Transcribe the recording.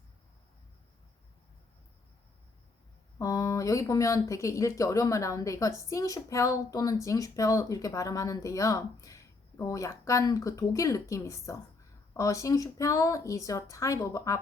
여기 보면 되게 읽기 어려운 말 나오는데 이거 Singspiel 또는 Singspiel 이렇게 발음하는데요. 약간 그 독일 느낌이 있어. Singspiel is a type of